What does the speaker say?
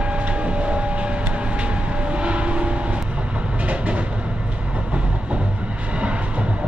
(no speech)